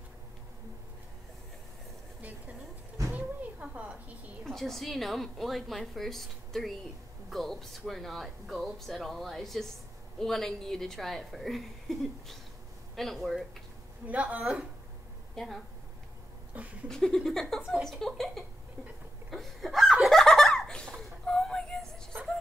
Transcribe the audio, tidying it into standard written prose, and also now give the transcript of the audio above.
They're coming to take me away, haha, hee hee, ha. Just so you know, like my first 3 gulps were not gulps at all. I was just wanting you to try it first. And it worked. Nuh-uh. Yeah. Oh my goodness, it just got